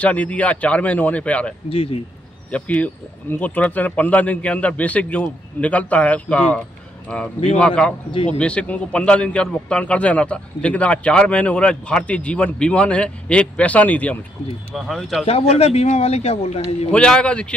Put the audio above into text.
नहीं दिया, 4 महीने होने पे आ रहे हैं। जी जी। जबकि उनको तुरंत 15 दिन के अंदर बेसिक जो निकलता है उसका बीमा का, वो बेसिक उनको 15 दिन के अंदर भुगतान कर देना था, लेकिन आज 4 महीने हो रहा है, भारतीय जीवन बीमा ने एक पैसा नहीं दिया मुझको। जी। क्या बोल रहे हैं बीमा वाले, क्या बोल रहे हैं? हो जाएगा, देखिए।